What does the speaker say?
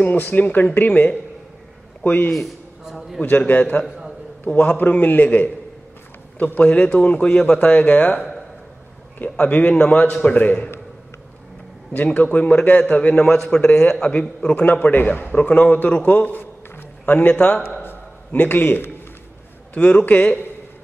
Muslim country में कोई गुजर गया था, तो वहाँ पर मिलने गए। तो पहले तो उनको ये बताया गया कि अभी वे नमाज पढ़ रहे हैं, जिनका कोई मर गया था वे नमाज पढ़ रहे हैं, अभी रुकना पड़ेगा, रुकना हो तो रुको, अन्यथा निकलिए। तो वे रुके।